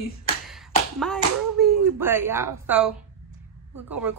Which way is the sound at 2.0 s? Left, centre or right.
Centre.